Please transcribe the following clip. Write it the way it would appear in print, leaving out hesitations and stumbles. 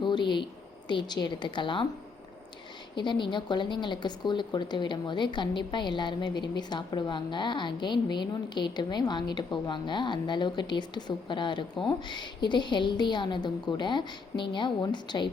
பூரியை தேய்ச்சி எடுத்துக்கலாம். இதை நீங்கள் குழந்தைங்களுக்கு ஸ்கூலுக்கு கொடுத்து விடும்போது கண்டிப்பாக எல்லாருமே விரும்பி சாப்பிடுவாங்க. அகெயின் வேணும்னு கேட்டுமே வாங்கிட்டு போவாங்க. அந்த அளவுக்கு டேஸ்ட்டு சூப்பராக இருக்கும். இது ஹெல்த்தியானதும் கூட. நீங்கள் ஒன்ஸ் ட்ரை.